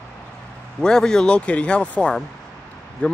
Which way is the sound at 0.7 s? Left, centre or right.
Centre.